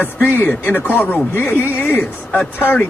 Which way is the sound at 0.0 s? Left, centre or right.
Left.